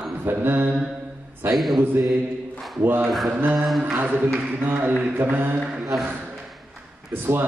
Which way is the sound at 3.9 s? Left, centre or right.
Right.